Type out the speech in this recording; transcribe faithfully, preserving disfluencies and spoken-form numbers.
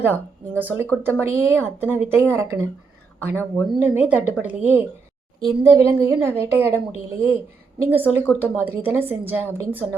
நீங்கள் சொல்லி கொடுத்த மாதிரியே அத்தனை வித்தையும் இறக்குனேன், ஆனால் ஒன்றுமே தட்டுப்படலையே, எந்த விலங்கையும் நான் வேட்டையாட முடியலையே, நீங்கள் சொல்லி கொடுத்த மாதிரி தானே செஞ்சேன் அப்படின்னு சொன்ன.